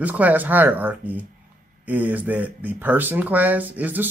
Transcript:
This class hierarchy is that the person class is the